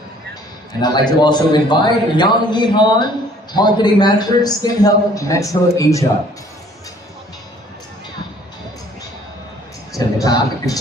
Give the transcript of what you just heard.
And I'd like to also invite Yang Yihan, Marketing Manager, Skin Health Metro Asia. เชิญเลยครับ.